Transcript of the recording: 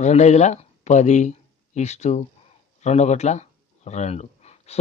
2 5ల 10 ఇష్టు 2 1 2.